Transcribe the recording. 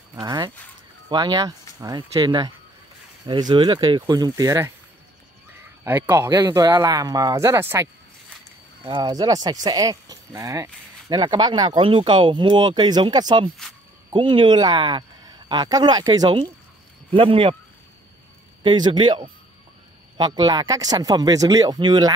Đấy, các bác nhá. Đấy, trên đây. Đấy, dưới là cây khôi nhung tía đây. Đấy, cỏ kia chúng tôi đã làm rất là sạch, rất là sạch sẽ. Đấy. Nên là các bác nào có nhu cầu mua cây giống cát sâm cũng như là các loại cây giống lâm nghiệp, cây dược liệu hoặc là các sản phẩm về dược liệu như lá.